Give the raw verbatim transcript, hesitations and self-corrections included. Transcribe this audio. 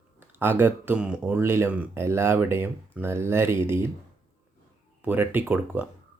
അകത്തും ഉള്ളിലും എല്ലാവിടെയും നല്ല രീതിയിൽ പുരട്ടി കൊടുക്കുക.